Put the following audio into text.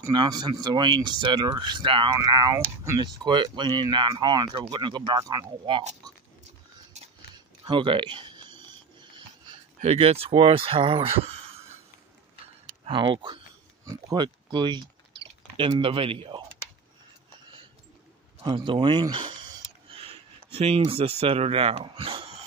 Now since the rain settles down now and it's quit raining down hard, so we're gonna go back on a walk. Okay. It gets worse how quickly in the video. But the rain seems to settle down.